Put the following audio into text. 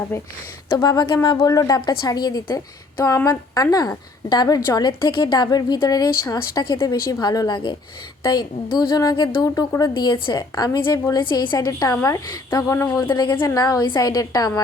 তো বাবাকে মা বললো ডাবটা ছাড়িয়ে দিতে। তো আমার আর না ডাবের জলের থেকে ডাবের ভিতরের এই শাঁসটা খেতে বেশি ভালো লাগে, তাই দুজনাকে দু টুকরো দিয়েছে। আমি যে বলেছি এই সাইডেরটা আমার, তখনও বলতে লেগেছে না ওই সাইডেরটা আমার।